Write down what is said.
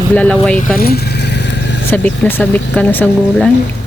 Naglalaway ka na. Sabik na sabik ka na sa gulay.